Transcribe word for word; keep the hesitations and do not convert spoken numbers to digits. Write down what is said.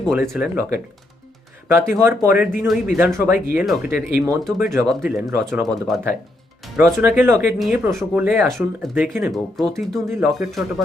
বলেছিলেন লকেট। প্রার্থী হওয়ার পরের দিনই বিধানসভায় গিয়ে লকেটের এই মন্তব্যের জবাব দিলেন রচনা বন্দ্যোপাধ্যায়। রচনাকে লকেট নিয়ে প্রশ্ন করলে আসুন দেখে নেব প্রতিদ্বন্দ্বী লকেট চট্টোপাধ্যায়।